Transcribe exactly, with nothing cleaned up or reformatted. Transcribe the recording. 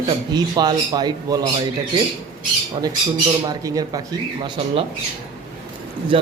এটা ভি পাল পাইট বলা হয় এটাকে। অনেক সুন্দর মার্কিংয়ের পাখি মাশাল্লাহ। যারা।